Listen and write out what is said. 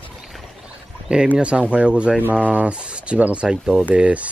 皆さんおはようございます。千葉の斉藤です。